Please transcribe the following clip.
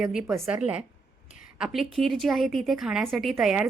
अगदी पसरला आहे. आपली खीर जी आहे ती इथे खाण्यासाठी तयार.